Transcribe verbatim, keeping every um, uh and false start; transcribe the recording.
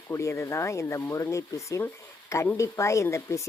கூடியது தான் இந்த முருங்கை பிசின். கண்டிப்பாக இந்த பிசின்.